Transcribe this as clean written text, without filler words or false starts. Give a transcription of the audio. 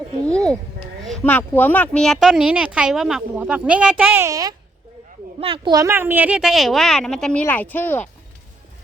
โอ้โห หมากผัวหมากเมียต้นนี้เนี่ยใครว่าหมากผัวหมากนี่ไงเจ๊เอ๋ หมากผัวหมากเมียที่ตาเอ๋ว่านะมันจะมีหลายชื่ออะ